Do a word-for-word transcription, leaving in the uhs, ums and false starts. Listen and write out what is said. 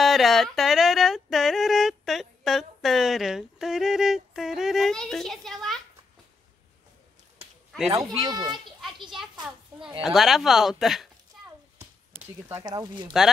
Tarara, tarara, tarara, tarara, tarara. Não existia celular. Era ao vivo. Aqui, aqui já é falso, né? Agora volta. O TikTok era ao vivo. Agora.